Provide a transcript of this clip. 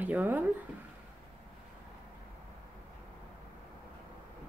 Aquarium.